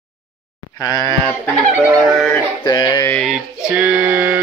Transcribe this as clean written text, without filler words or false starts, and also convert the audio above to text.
Happy birthday to